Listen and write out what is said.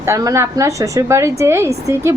তার মানে আপনার শ্বশুরবাড়ি যেয়ে স্ত্রীকে।